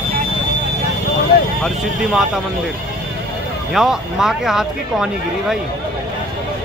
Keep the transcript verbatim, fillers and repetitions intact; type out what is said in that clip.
हरसिद्धि माता मंदिर, यहाँ माँ के हाथ की कहानी गिरी भाई।